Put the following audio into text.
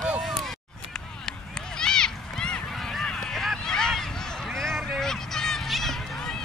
Get out of there.